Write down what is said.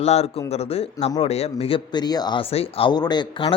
நல்லா இருக்குங்கிறது நம்மளுடைய மிகப்பெரிய ஆசை. அவருடைய கனவு.